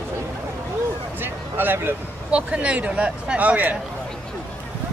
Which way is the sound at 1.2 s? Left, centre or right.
Right.